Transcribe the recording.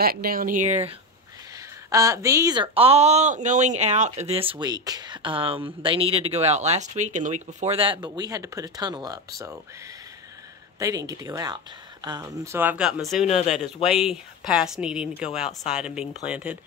Back down here. These are all going out this week. They needed to go out last week and the week before that, but we had to put a tunnel up, so they didn't get to go out. So I've got Mizuna that is way past needing to go outside and being planted.